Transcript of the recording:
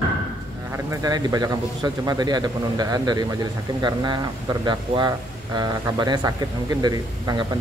Hari ini rencananya dibacakan putusan, cuma tadi ada penundaan dari majelis hakim karena terdakwa kabarnya sakit. Mungkin dari tanggapan.